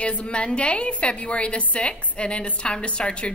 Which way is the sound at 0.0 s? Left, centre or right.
Left.